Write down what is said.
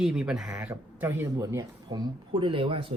ที่มีปัญหากับเจ้าที่ตำรวจเนี่ยผมพูดได้เลยว่าส่วน